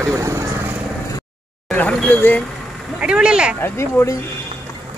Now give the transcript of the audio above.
അടിപൊളിയല്ലേ? അടിപൊളി.